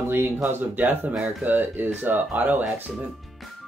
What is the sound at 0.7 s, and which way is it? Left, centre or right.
Speech, right.